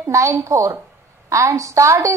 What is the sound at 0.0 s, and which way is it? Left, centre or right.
A woman's voice, right.